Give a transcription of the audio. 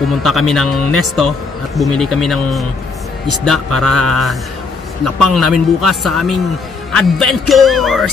Pumunta kami ng Nesto at bumili kami ng isda para lapang namin bukas sa aming adventure.